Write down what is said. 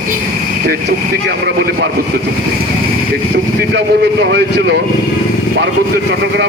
সেই চুক্তিকে আমরা বলি পার্বত্য চুক্তি। এই চুক্তিটা মূলত হয়েছিল পার্বত্য চট্টগ্রাম।